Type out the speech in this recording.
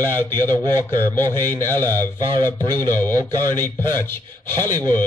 Out the other Walker, Mohane Ella, Vara Bruno, O'Garney Patch, Hollywood.